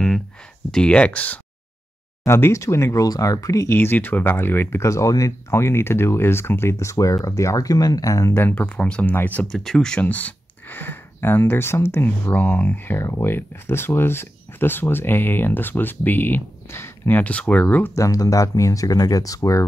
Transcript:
Dx. Now these two integrals are pretty easy to evaluate because all you need to do is complete the square of the argument and then perform some nice substitutions. And there's something wrong here. Wait, if this was a and this was b, and you have to square root them, then that means you're going to get square